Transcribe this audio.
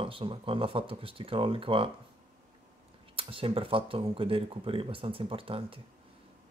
Insomma, quando ha fatto questi crolli qua ha sempre fatto comunque dei recuperi abbastanza importanti.